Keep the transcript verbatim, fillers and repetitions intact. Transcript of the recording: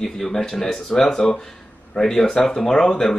Give you merchandise as well. So ready yourself tomorrow. There will